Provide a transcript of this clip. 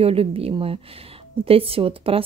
Любимое. Вот эти вот.